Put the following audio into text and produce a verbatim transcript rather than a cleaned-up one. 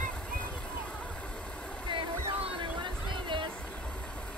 Okay, hold on. I want to see this.